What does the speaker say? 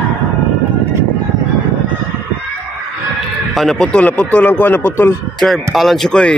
Ah, naputol, naputol lang ko, naputol. Serve, Alan Chukoy.